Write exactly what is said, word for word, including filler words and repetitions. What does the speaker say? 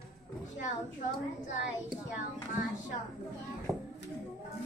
小虫在小马上面。